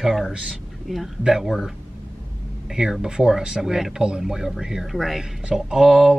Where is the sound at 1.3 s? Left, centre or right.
Centre.